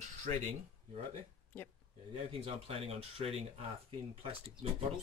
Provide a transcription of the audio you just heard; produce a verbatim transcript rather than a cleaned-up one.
Shredding, you right there? Yep. Yeah, the only things I'm planning on shredding are thin plastic milk bottles.